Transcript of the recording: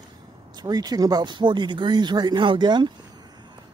It's reaching about 40 degrees right now again.